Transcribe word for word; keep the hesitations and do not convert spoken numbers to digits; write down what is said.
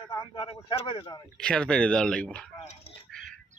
খেয়ার পেরে দেওয়ার লাগবে।